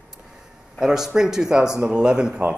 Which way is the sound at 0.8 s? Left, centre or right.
Centre.